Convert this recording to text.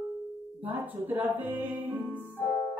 Bate outra vez.